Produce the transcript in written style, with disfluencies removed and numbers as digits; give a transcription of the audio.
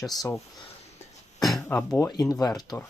Часов, або інвертор.